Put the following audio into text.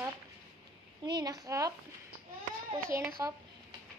นี่นะครับ โอเคนะครับ